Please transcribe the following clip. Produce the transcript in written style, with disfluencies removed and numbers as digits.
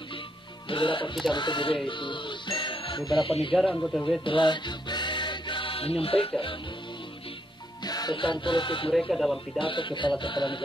Beberapa sidang PBB itu, beberapa negara anggota PBB telah menyampaikan pesan politik mereka dalam pidato kepala-kepala negara.